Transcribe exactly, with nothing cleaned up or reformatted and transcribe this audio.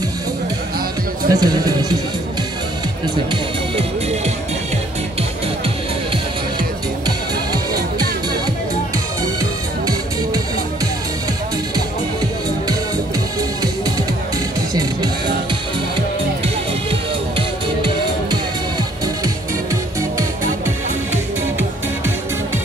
多谢多谢，谢谢，多谢。谢谢。